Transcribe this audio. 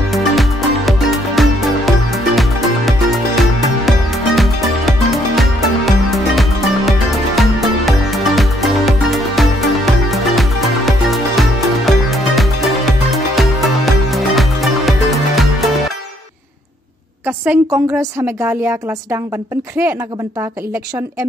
Ka seng Congress ha Meghalaya ka la sdang ban pynkhreh na ka bynta ka election.